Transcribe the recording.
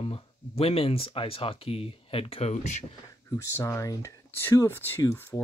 Women's ice hockey head coach, who signed 2 of 2 for